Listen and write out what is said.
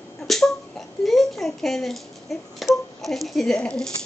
啊，嘣，打开了，哎，嘣，关起来了。